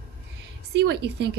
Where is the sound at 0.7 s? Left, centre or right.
Right.